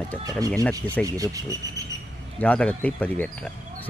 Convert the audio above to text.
நட்சத்திரம், என்ன திசை இருப்பு, ஜாதகத்தை பதிவேற்ற.